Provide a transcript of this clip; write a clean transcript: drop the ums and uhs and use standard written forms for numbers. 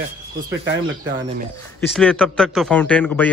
उस पर टाइम लगता है आने में, इसलिए तब तक तो फाउंटेन को भाई।